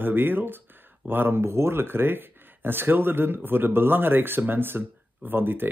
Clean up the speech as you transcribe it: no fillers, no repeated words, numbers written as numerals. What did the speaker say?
Wereld, waren behoorlijk rijk en schilderden voor de belangrijkste mensen van die tijd.